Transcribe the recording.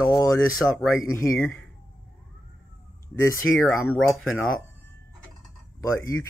All of this up right in here. This here I'm roughing up, but you